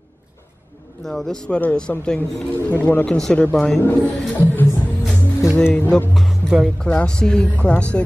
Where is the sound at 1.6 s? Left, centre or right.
Centre.